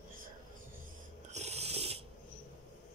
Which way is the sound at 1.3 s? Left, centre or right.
Right.